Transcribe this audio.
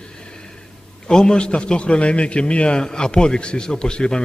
Όμως ταυτόχρονα είναι και μία απόδειξη, όπως είπαμε.